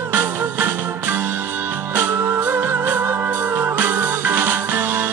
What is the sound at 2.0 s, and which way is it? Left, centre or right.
Music, right.